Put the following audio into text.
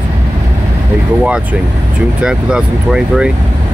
Thank you for watching. June 10th, 2023.